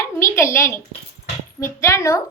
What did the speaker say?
मी कल्याणी. मित्रांनो.